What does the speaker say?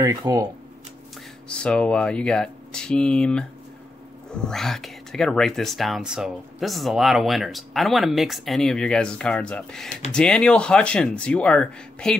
Very cool. So you got Team Rocket. I got to write this down, so this is a lot of winners. I don't want to mix any of your guys' cards up. Daniel Hutchins, you are page